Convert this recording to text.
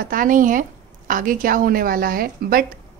पता नहीं है आगे क्या होने वाला है, बट।